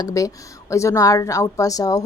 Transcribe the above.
লাগবে, ওই জন্য আর আউটপাস যাওয়া।